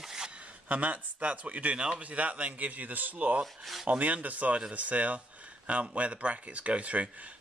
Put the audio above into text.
And that's what you do. Now obviously that then gives you the slot on the underside of the sill where the brackets go through.